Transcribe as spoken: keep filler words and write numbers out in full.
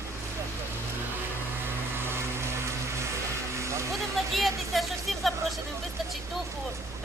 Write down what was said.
Будемо надіятися, що всім запрошеним вистачить духу.